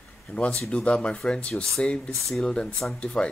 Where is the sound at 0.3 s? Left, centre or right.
Centre.